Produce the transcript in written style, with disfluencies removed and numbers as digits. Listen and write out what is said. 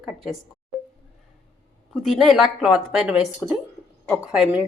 Cut చేసుకో. పుదీనా ఇలా క్లాత్ పైన వేసుకుని ఒక 5 మినిట్స్.